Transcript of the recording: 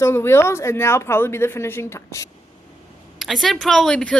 On the wheels, and that'll probably be the finishing touch. I said probably because